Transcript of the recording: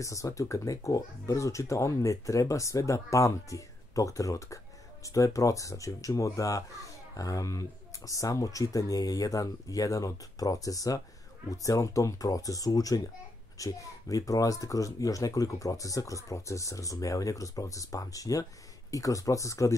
Sam shvatio kad neko brzo čita, on ne treba sve da pamti tog trenutka. Znači, to je proces. Znači, učimo da samo čitanje je jedan od procesa u celom tom procesu učenja. Znači, vi prolazite kroz još nekoliko procesa, kroz proces razumevanja, kroz proces pamćenja i kroz proces skladištenja.